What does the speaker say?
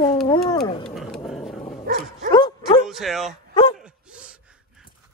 들어오세요.